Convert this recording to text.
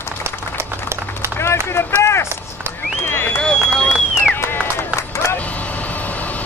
Guys are the best! There we go, fellas.